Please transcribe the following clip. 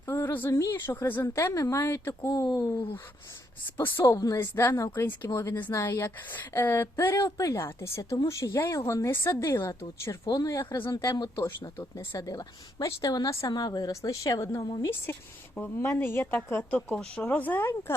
Розумію, що хризантеми мають таку способність, да, на українській мові не знаю як, переопилятися, тому що я його не садила тут. Червону я хризантему точно тут не садила. Бачите, вона сама виросла. Ще в одному місці в мене є так також розенька.